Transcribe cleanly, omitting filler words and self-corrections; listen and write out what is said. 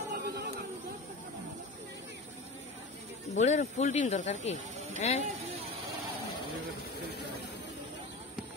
ବଢ଼ିଆ ଫୁଲ୍ ଟିମ୍ ଦରକାର କି? ହେଁ?